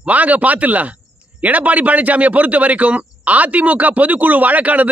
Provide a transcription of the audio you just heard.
வாங்க பார்த்துடலாம். எடப்பாடி பழனிசாமியை பொறுத்த வரைக்கும் அதிமுக பொதுக்குழு வழக்கானது.